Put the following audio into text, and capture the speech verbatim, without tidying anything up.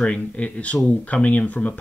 It's all coming in from a